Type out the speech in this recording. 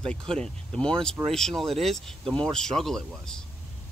They couldn't. The more inspirational it is, the more struggle it was.